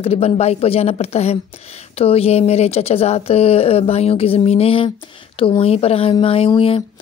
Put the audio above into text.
तकरीबन बाइक पर जाना पड़ता है। तो ये मेरे चचाज़ाद भाइयों की ज़मीनें हैं, तो वहीं पर हम आए हुए हैं।